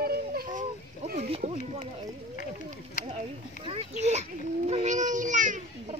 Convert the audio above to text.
Oh, di oh, di. Permainan hilang.